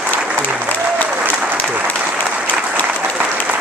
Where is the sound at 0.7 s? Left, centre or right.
Left.